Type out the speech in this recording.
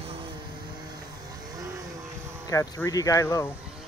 Got 3D guy low.